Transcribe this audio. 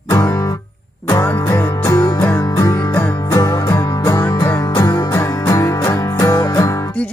One and two and three and four and one and two and three and four and.